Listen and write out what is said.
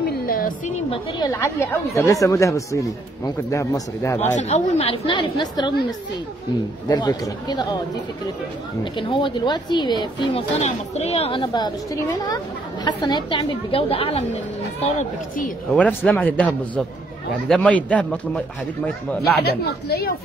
الصيني material عالية قوي. طب لسه مو ذهب الصيني، ممكن ذهب مصري، ذهب عادي. عشان أول ما عرفناه عرفناه استيراد من الصين. هو ده الفكرة. عشان كده دي فكرته. لكن هو دلوقتي في مصانع مصرية أنا بشتري منها، حاسه ان هي بتعمل بجوده أعلى من المستورد بكتير. هو نفس لمعة الذهب بالظبط، يعني ده مية ذهب مطلوب حديد، مية في حاجات معدن. مطليه وفي.